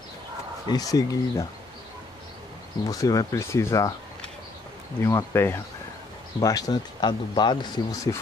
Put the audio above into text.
Em seguida, você vai precisar de uma terra bastante adubada. Se você